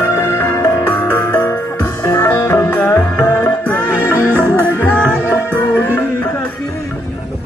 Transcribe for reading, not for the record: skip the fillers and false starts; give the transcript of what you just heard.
Mengatakan surga itu di kaki.